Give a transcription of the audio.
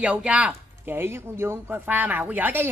Dụ cho chị với con Dương coi pha màu của vỏ trái.